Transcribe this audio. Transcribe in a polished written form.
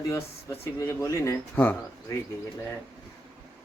દિવસ પછી જે બોલીને રહી ગઈ એટલે.